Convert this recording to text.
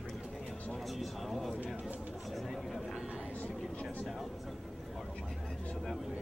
Bring your pants all the way down. And then you have stick your chest out, arch. So that way.